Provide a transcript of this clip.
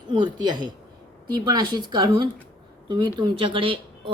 मूर्ती आहे, ती पण अशीच काढून तुम्ही तुमच्याकडे.